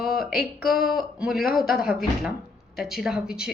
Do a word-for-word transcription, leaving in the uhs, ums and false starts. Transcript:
एक मुलगा होता दहावीतला, त्याची दहावीची.